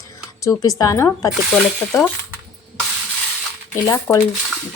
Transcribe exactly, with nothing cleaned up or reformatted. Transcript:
చూపిస్తాను. ప్రతి కొలతతో ఇలా కొల్.